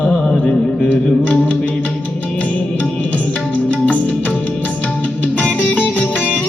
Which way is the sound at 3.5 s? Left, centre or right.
Left.